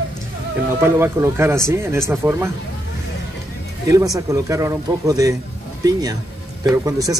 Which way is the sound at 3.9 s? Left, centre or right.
Centre.